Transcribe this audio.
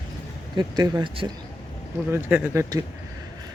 দেখতেই পাচ্ছেন পুরো জায়গাটি।